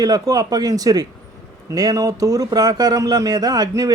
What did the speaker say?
అప్పగించిరి. నేను తూరు ప్రాకారముల మీద అగ్ని.